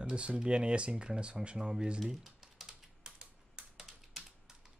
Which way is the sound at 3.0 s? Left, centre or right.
Centre.